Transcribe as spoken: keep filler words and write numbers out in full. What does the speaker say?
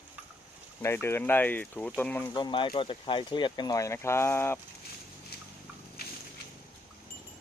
ได้เดินได้ถูต้นมันต้นไม้ก็จะคลายเครียดกันหน่อยนะครับ